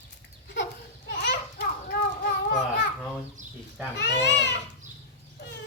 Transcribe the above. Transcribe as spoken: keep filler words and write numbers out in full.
เพราะว่าเขาติดตั้งท่อ.